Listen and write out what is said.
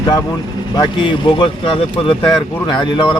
दाबून बाकी बोगस कागदपत्र तयार करून ह्या लिलावाला.